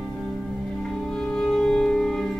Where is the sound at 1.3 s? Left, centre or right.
Centre.